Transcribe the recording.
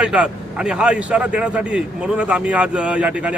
आणि हा इशारा देण्यासाठी म्हणूनच आम्ही आज या ठिकाणी.